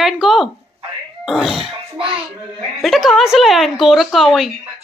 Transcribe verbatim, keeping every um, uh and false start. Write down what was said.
इनको बेटा कहाँ से लाया इनको? रखा वहीं।